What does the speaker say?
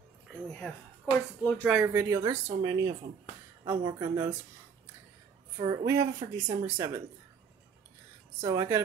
And we have, of course, the Blowdryer video. There's so many of them. I'll work on those. We have it for December 7th. So I got to